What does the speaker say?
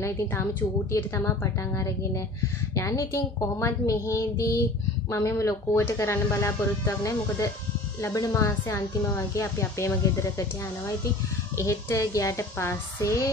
ඉතින් තාම චූටියට තමා පටන් අරගෙන යන්නේ. ඉතින් කොහොමත් මෙහෙදී මම එහෙම ලොකුවට කරන්න බලාපොරොත්තුවක් නෑ. මොකද ලබන මාසේ අන්තිම වගේ අපි අපේම ගෙදරකට යනවා. ඉතින් එහෙට ගියාට පස්සේ.